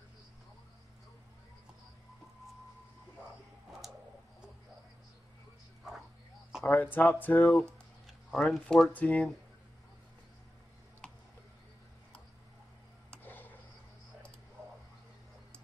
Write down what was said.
All right, top two are in 14.